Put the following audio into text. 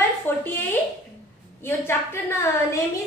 48. Your chapter name is.